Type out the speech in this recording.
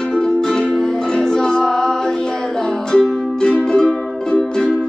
It was all yellow.